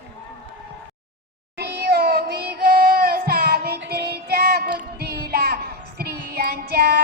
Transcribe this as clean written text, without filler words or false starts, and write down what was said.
ही ओवी ग सावित्रीच्या बुद्धीला, स्त्रियांच्या.